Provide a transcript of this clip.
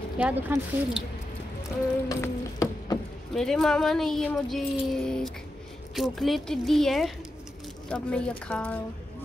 Ja, du kannst reden. मेरे मामा ने ये मुझे एक चॉकलेट दी है, तो अब मैं ये खा रहा हूँ।